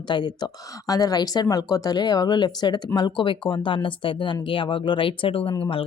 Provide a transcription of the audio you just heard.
ಇದ್ದಿತ್ತು. ಅಂದರೆ right side ಮಲ್ಕೋತಾ ಇರಲಿಲ್ಲ, ಯಾವಾಗಲೂ ಲೆಫ್ಟ್ ಸೈಡ್ ಮಲ್ಕೋಬೇಕು ಅಂತ ಅನ್ನಿಸ್ತಾ ಇತ್ತು ನನಗೆ. ಯಾವಾಗಲೂ ರೈಟ್ ಸೈಡು ನನಗೆ.